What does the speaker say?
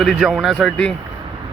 तरी जेवण्यासाठी.